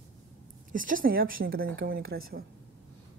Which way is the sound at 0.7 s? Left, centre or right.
Right.